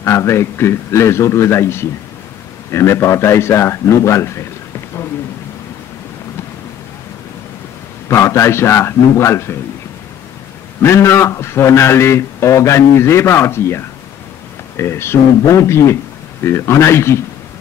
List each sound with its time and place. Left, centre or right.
0.0 s a man's voice: left
8.1 s a man's voice: left
10.8 s a man's voice: left